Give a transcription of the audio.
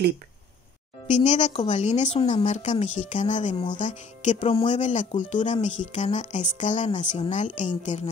Clip. Pineda Covalin es una marca mexicana de moda que promueve la cultura mexicana a escala nacional e internacional.